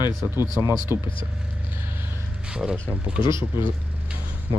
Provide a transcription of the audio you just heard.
Тут сама ступиця. Зараз я вам покажу, щоб ви.